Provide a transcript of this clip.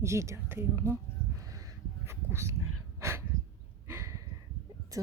Їдять, і воно вкусне. Це.